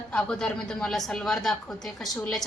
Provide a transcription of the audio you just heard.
अगोदर मी तुम्हाला सलवार दाखवते का शिवल्याच्या.